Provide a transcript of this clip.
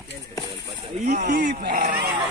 Ay, perro.